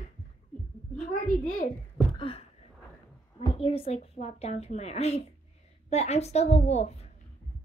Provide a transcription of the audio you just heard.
You already did. My ears like flop down to my eyes. But I'm still a wolf.